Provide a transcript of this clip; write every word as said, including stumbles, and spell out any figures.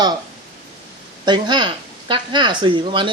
เต็งห้ากักห้าสี่ประมาณนี้